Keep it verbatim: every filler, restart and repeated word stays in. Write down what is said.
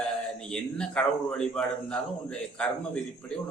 நீ என்ன கடவுள் வழிபாடு இருந்தாலும் உன்னுடைய கர்ம விதிப்படி.